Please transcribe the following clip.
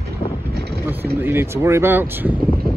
Nothing that you need to worry about.